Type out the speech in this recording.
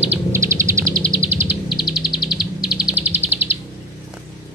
(no speech)